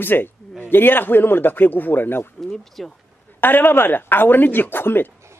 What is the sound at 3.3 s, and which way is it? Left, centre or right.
A man's voice, left.